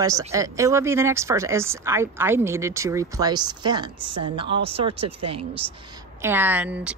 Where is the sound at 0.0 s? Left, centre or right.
Centre.